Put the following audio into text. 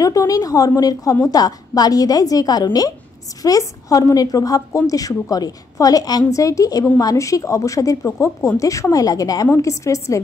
Serotonin হরমোনের ক্ষমতা বাড়িয়ে দেয়, যে কারণে স্ট্রেস হরমোনের প্রভাব কমতে শুরু করে। ফলে অ্যাংজাইটি এবং মানসিক অবসাদের প্রকোপ কমতে সময় লাগে না, এমনকি স্ট্রেস।